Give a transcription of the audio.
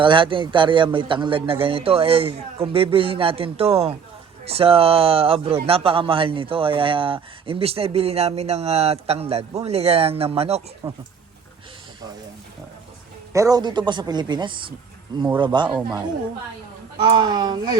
Kalahating hektarya may tanglad na ganito. Eh, kung bibili natin to sa abroad, napakamahal nito. Kaya imbis na ibili namin ng tanglad, bumili ka lang ng manok. Pero dito ba sa Pilipinas, mura ba o mahal? Oo. Ngayon.